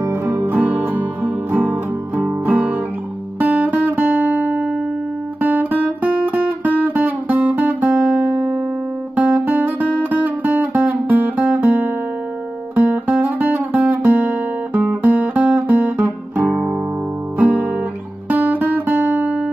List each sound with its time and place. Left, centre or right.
0.5 s music: right
3.3 s guitar: centre
9.1 s music: centre
13.8 s guitar: centre
16.3 s guitar: centre
18.3 s music: right